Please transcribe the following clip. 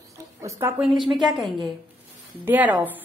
उसका को इंग्लिश में क्या कहेंगे? There of.